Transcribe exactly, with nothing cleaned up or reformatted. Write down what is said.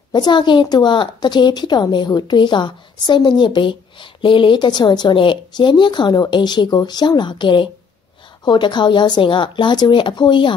မကြခင်သူကတထေးဖြစ်တော်မယ်ဟုတွေးကစိတ်မညစ်ပေလေးလေးတချွန်ချွန်နဲ့ရဲမြတ်ခေါင်တို့အိမ်ရှိကိုရောက်လာခဲ့တယ်။ဟိုတစ်ခေါက်ရောက်စဉ်ကလာကြတဲ့အဖိုးကြီးက